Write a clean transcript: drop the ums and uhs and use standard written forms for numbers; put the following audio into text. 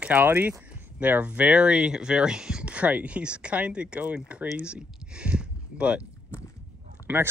Locality. They are very, very bright. He's kind of going crazy, but I'm actually